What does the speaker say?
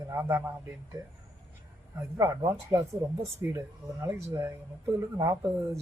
நான் தானா அப்படின்ட்டு. அதுக்கப்புறம் அட்வான்ஸ் கிளாஸு ரொம்ப ஸ்பீடு. ஒரு நாளைக்கு 30லேருந்து 40.